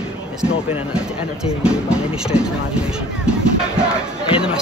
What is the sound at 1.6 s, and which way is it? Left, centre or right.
Speech, centre.